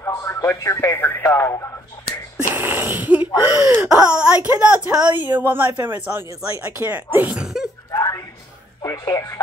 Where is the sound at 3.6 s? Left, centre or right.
Right.